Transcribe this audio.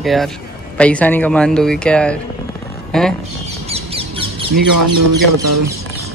यार पैसा नहीं कमान दोगे क्या यार, हैं? नहीं कमान दोगे क्या बता दो।